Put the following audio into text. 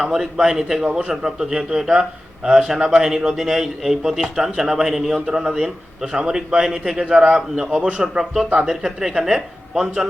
সামরিক বাহিনী থেকে অবসরপ্রাপ্ত, যেহেতু এটা সেনাবাহিনীর অধীনে এই প্রতিষ্ঠান, সেনাবাহিনী নিয়ন্ত্রণাধীন, তো সামরিক বাহিনী থেকে যারা অবসরপ্রাপ্ত তাদের ক্ষেত্রে এখানে 55।